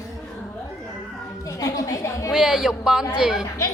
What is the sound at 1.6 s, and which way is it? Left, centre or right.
Speech, left.